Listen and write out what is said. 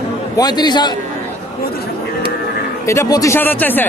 35, এটা 25,000 চাইছে।